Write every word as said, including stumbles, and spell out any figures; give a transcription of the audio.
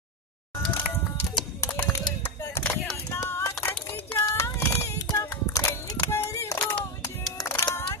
एक अकेला थक जाएगा, मिलकर बोझ उठा।